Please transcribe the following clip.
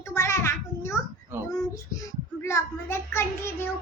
तुम्हाला दाखवून देऊ. हो. तुम्ही ब्लॉग मध्ये कंटिन्यू.